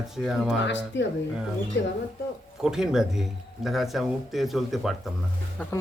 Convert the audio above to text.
আমার কঠিন ব্যাধি, দেখা যাচ্ছে আমি উঠতে চলতে পারতাম না। এখন।